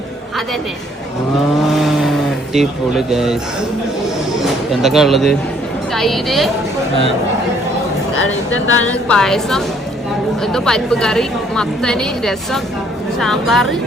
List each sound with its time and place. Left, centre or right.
1.7 s a sound: centre
4.7 s a woman's voice: centre
8.1 s speech: left
8.9 s a woman's voice: centre